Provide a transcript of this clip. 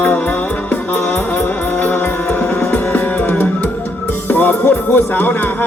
ขอบคุณผู้สาวนะ